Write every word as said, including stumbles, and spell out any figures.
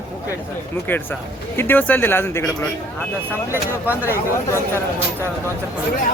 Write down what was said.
मुखेडचा. किती दिवस चालतील अजून तिकडे प्लॉट? आता संपले ते पंधरा एक दिवस, दोन चार दोन चार दोन चार.